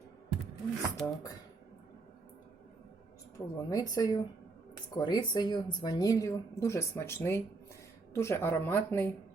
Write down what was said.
Ось так. З полуницею, з корицею, з ваніллю. Дуже смачний, дуже ароматний.